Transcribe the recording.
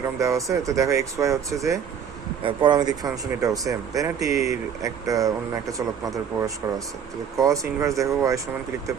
দেওয়া আছে। তো দেখো, এক্স ওয়াই হচ্ছে যে পরামিতিক ফাংশন, এটাও সেম, তাই না? টির একটা অন্য একটা চলক মাত্রা প্রকাশ করা আছে। তো কস ইনভার্স দেখো ওয়াই সমান কি লিখতে?